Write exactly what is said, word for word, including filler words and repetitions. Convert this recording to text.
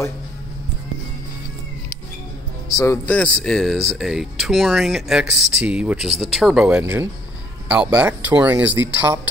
So this is a Touring X T, which is the turbo engine. Outback. Touring is the top